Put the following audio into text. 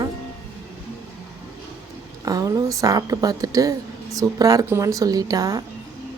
அவளும் சாப்பிட்டு பார்த்துட்டு சூப்பராக இருக்குமான்னு சொல்லிட்டா.